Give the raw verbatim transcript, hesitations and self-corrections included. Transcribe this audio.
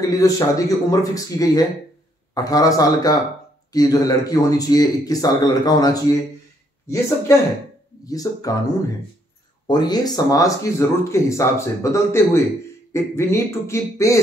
के लिए जो शादी की उम्र फिक्स की गई है, अठारह साल का की जो है लड़की होनी चाहिए, इक्कीस साल का लड़का होना चाहिए, ये सब क्या है? ये सब कानून है और ये समाज की जरूरत के हिसाब से बदलते हुए, it we need to keep pace.